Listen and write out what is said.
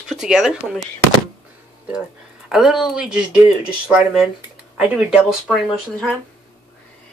Put together. Let me. I literally just slide them in. I do a double spring most of the time.